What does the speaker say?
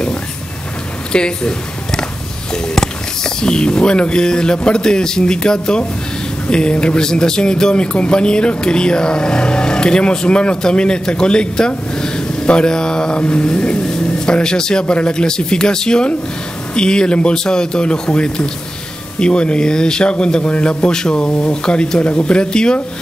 Algo más. ¿Ustedes? Sí, bueno, que la parte del sindicato, en representación de todos mis compañeros, queríamos sumarnos también a esta colecta para ya sea para la clasificación y el embolsado de todos los juguetes. Y bueno, y desde ya cuenta con el apoyo Oscar y toda la cooperativa.